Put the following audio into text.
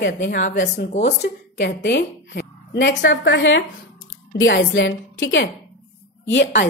कहते हैं आप? वेस्टर्न कोस्ट कहते हैं। नेक्स्ट आपका है दी आइसलैंड, ठीक है, ये।